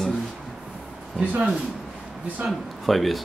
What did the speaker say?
This one. 5 years.